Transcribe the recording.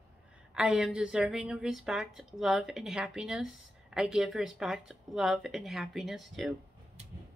I am deserving of respect, love, and happiness. I give respect, love, and happiness too.